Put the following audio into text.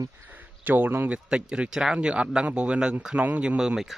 ចូលនឹងវាតិចឬច្រើនយើងអត់ដឹងព្រោះវានៅក្នុងយើងមើលមិន។